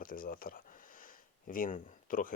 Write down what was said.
Амортизатора. Він трохи.